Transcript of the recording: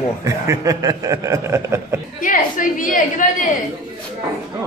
Yeah, Sophie, yeah, good idea.